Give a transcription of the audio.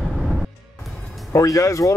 Oh, you guys want